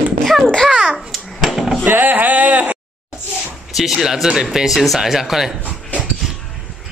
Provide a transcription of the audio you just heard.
看看。耶嘿！继续来这里边欣赏一下，快点。